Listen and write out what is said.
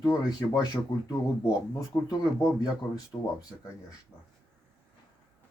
Культури, хіба що культуру бомб. Ну, з культури бомб я користувався, звісно.